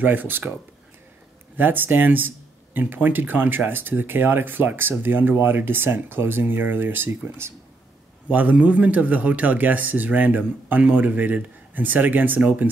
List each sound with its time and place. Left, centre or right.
0.0 s speech: right
1.6 s speech: right
8.3 s speech: right